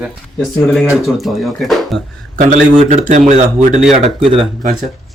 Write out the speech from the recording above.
Just ഇവിടെ ഇങ്ങനെ അടിച്ചു കൊടുത്താൽ മതി. ഓക്കെ, കണ്ടല്ലോ, ഈ വീട്ടിനടുത്ത് നമ്മളിതാ വീട്ടിന്റെ ഈ അടക്കം ഇതിലാ കാണിച്ച.